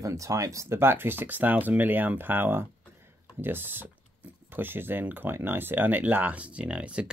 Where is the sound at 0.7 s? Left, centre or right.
Right.